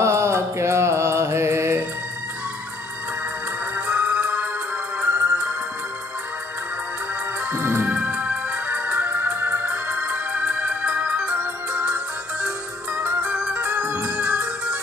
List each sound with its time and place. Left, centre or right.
0.0 s music: right
3.7 s music: right
7.5 s music: right
7.8 s music: right